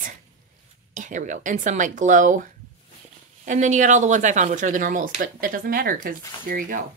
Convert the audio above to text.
There we go. And some like glow. And then you got all the ones I found, which are the normals, but that doesn't matter because there you go.